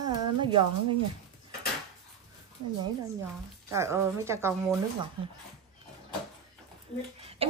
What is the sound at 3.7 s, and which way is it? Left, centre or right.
Speech, centre.